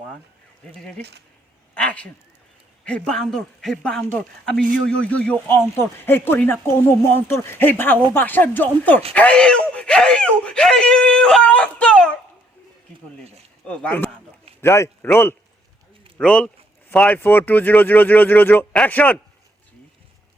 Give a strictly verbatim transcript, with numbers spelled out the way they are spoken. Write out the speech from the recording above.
One, ready ready, action. হে বান্দর, হে বান্দর, আমি ইয়ো ইয়ো ইয়ো ইয়ো অন্তর, হে করি না কোনো মন্তর, হে ভালোবাসার যন্ত্র, hey you, hey you, hey you অন্তর। কি করলি রে? ও বান্দর। যাই, roll roll, five four two zero zero zero zero zero, action.